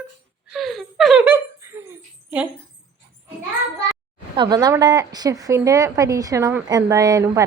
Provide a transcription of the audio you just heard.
അപ്പം നമ്മുടെ ഷെഫിന്റെ പരീക്ഷണം എന്തായാലും.